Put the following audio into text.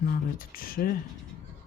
Nawet trzy.